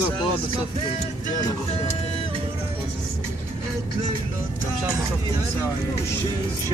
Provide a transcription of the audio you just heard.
פה עד הסוף, גם שם בסוף נסע.